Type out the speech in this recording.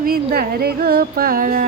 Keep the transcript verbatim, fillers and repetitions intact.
Govinda रे Gopala.